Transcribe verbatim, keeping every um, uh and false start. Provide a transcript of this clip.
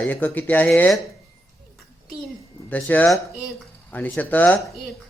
एकक किती आहेत? तीन. दशक? एक. आणि शतक? एक.